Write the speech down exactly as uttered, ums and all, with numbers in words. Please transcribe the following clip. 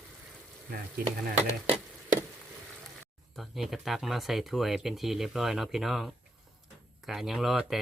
น่ากินขนาดเลย ตอนนี้ก็ตักมาใส่ถ้วยเป็นทีเรียบร้อยเนาะพี่น้อง กะยังรอแต่